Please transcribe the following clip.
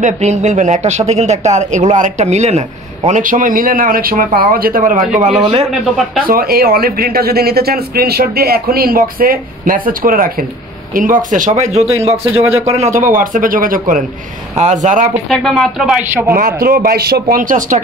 Print মিলবে না, একটার সাথে কিন্তু একটা আর এগুলো আরেকটা মিলে না, অনেক সময় মিলে না, অনেক সময় পাওয়া যেতে পারে ভাগ্য ভালো হলে। সো এই অলিভ গ্রিনটা যদি নিতে চান স্ক্রিনশট দিয়ে এখনই ইনবক্সে মেসেজ করে রাখেন। ইনবক্সে সবাই দ্রুত ইনবক্সে যোগাযোগ করেন অথবা হোয়াটসঅ্যাপে যোগাযোগ করেন। আর যারা থাকবে মাত্র 2250, মাত্র 2250 টাকা।